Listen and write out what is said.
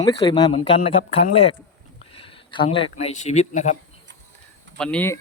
ไม่เคยมาเหมือนกันนะครับ ครั้งแรก ครั้งแรกในชีวิตนะครับ วันนี้